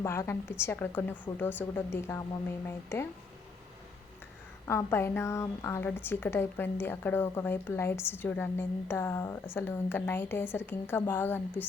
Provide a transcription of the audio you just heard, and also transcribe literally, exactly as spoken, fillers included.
బాగా అనిపించి అక్కడ కొన్ని ఫొటోస్ కూడా దిగాము మేమైతే. పైన ఆల్రెడీ చీకటి అయిపోయింది. అక్కడ ఒకవైపు లైట్స్ చూడండి ఎంత అసలు ఇంకా నైట్ అయ్యేసరికి ఇంకా బాగా అనిపిస్తుంది.